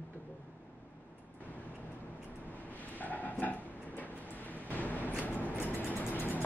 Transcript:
Ito.